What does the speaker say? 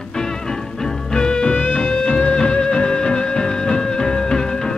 (no speech)